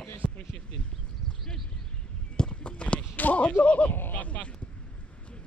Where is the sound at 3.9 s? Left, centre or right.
Left.